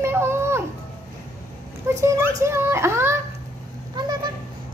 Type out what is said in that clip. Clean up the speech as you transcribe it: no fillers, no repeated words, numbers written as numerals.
Mẹ ơi. Luchi, Luchi ơi. À.